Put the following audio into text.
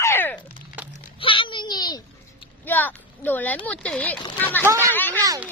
20.000. Được, đổi lấy 1 tỷ. Hai bạn.